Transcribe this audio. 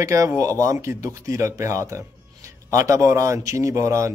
है वो अवाम की दुखती रग पे हाथ है। आटा बहरान, चीनी बहरान।